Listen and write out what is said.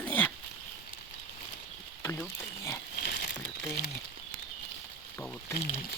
Плютені, плютені, павутинники.